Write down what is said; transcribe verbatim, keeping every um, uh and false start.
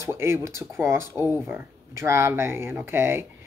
Were able to cross over dry land, okay?